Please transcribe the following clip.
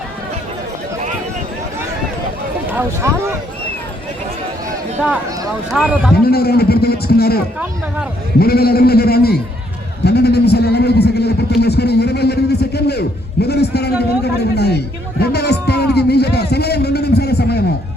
12వ round పూర్తి చేసుకున్నారు. 3000 అడుగుల దూరాన్ని 12 నిమిషాల 45 సెకండ్లు పూర్తి చేసుకుని 28 సెకండ్లు మొదటి స్థానానికి వెనుకబడి ఉన్నాయి. రెండవ స్థానానికి మీ జత సమయం 2 నిమిషాల సమయము.